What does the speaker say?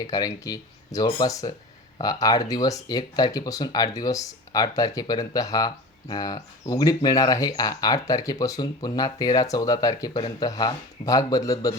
कारण की जवळपास 8 दिवस, 1 तारखेपासून 8 दिवस, 8 तारखेपर्यंत हा उघडीप मिळणार आहे. 8 तारखेपासून पुन्हा 13-14 तारखेपर्यंत हा भाग बदलत बदलत.